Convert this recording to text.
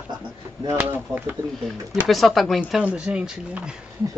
Não, não, falta 30 ainda. E o pessoal tá aguentando, gente?